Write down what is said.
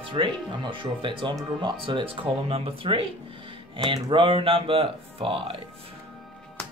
3. I'm not sure if that's on it or not, so that's column number 3. And row number 5.